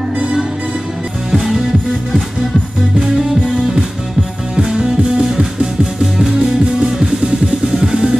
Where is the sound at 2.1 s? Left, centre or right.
Centre.